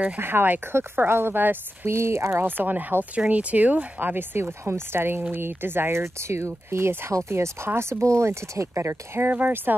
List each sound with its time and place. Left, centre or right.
0.2 s speech: right
1.9 s speech: right
2.4 s speech: right
4.6 s speech: right
9.3 s speech: right